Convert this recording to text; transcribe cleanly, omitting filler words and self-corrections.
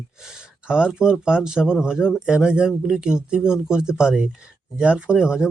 খাওয়ার পর পান সেবন হজম এনজাইমগুলিকে উদ্দীপন করতে পারে, যার ফলে হজম।